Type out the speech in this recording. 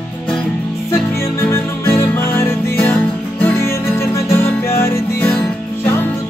सखियां ने मैनू मेरे मार दिया, कुड़ियां ने चन्ना गल्लां प्यार दिया। शाम।